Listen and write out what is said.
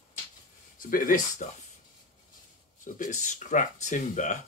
It's a bit of this stuff. So a bit of scrap timber.